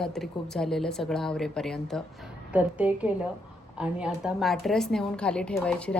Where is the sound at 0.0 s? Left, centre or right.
Centre.